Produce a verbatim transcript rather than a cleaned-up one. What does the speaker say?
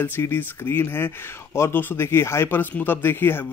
L C D screen है। और दोस्तों देखिए हाइपर स्मूथ, अब देखिए।